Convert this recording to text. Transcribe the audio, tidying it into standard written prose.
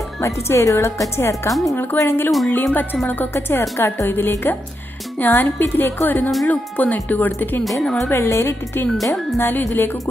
മറ്റ് ചേരുവകളൊക്കെ ചേർക്കാം. നിങ്ങൾക്ക് വേണമെങ്കിൽ ഉള്ളിയും പച്ചമുളകൊക്കെ ചേർക്കാം കേട്ടോ ഇതിലേക്ക്. ഞാനിപ്പോൾ ഇതിലേക്ക് ഒരു നുള്ളു ഉപ്പൊന്ന് ഇട്ട് കൊടുത്തിട്ടുണ്ട്. നമ്മൾ വെള്ളയിൽ ഇട്ടിട്ടുണ്ട്, എന്നാലും ഇതിലേക്ക്.